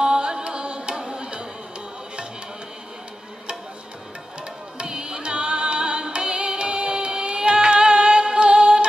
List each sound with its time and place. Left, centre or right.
0.0 s music: right
4.7 s music: right